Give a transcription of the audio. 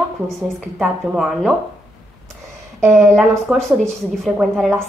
Quindi sono iscritta al primo anno. L'anno scorso ho deciso di frequentare la